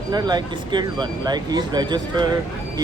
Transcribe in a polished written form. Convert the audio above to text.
Like skilled one, like he's registered.